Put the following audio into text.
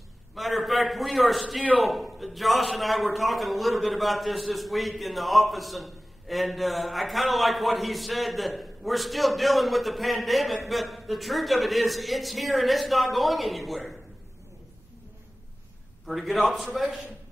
Matter of fact, we are still, Josh and I were talking a little bit about this week in the office, and I kind of like what he said, that we're still dealing with the pandemic, but the truth of it is it's here and it's not going anywhere. Pretty good observation.